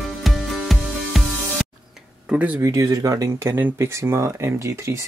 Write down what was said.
Today's video is regarding Canon Pixma MG360.